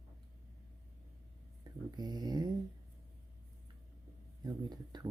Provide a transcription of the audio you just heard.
두 개, 여기도 두.